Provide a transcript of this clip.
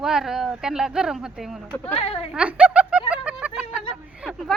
वार त्यांना गरम होतंय म्हणून.